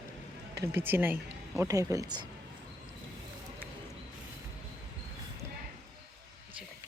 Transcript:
এটার বিচি নাই, উঠাই ফেলছে।